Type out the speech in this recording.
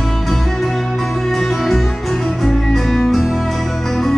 (no speech)